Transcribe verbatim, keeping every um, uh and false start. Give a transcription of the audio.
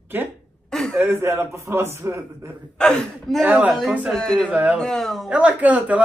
Quê? Era pra falar zoando. Ela, Não, falei com certeza, sério. Ela. Não. Ela canta, ela.